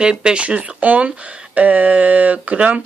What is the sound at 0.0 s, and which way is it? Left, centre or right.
Speech, centre.